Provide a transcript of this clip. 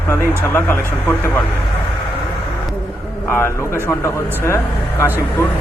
আপনাদের ইনশাল্লাহ কালেকশন করতে পারবেন। আর লোকেশনটা হচ্ছে কাশিমপুর।